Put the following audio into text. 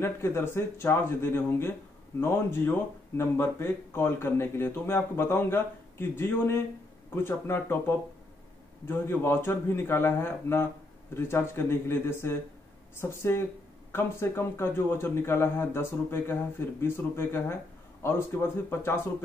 Minute के दर से charge देने होंगे नॉन जियो नंबर पे कॉल करने के लिए। तो मैं आपको बताऊंगा कि जियो ने कुछ अपना टॉपअप जो है कि वाउचर भी निकाला है अपना रिचार्ज करने के लिए। जैसे सबसे कम से कम का जो वाउचर निकाला है 10 रुपए का है, फिर 20 रुपए का है और उसके बाद फिर 50 रुपए।